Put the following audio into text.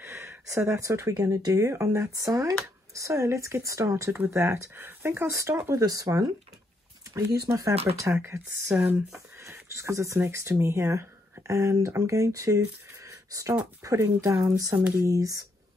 So that's what we're going to do on that side. So let's get started with that. I think I'll start with this one. I use my Fabri-Tac. It's just because it's next to me here. And I'm going to start putting down some of these.